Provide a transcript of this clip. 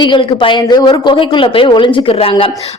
புலிகளுக்கு பயந்து ஒரு குகைக்குள்ள போய் ஒளிஞ்சுக்கிறாங்க.